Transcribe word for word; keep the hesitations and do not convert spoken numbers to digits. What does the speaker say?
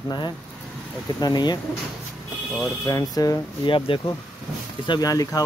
कितना है और कितना नहीं है। और फ्रेंड्स ये आप देखो, ये सब यहाँ लिखा।